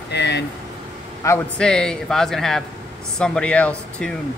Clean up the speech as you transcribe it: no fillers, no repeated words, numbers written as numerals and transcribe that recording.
And I would say if I was gonna have somebody else tune